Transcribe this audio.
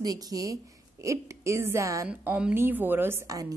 देखिए, it is an omnivorous animal.